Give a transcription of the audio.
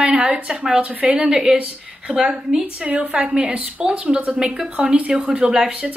Mijn huid zeg maar wat vervelender is, gebruik ik niet zo heel vaak meer een spons, omdat het make-up gewoon niet heel goed wil blijven zitten.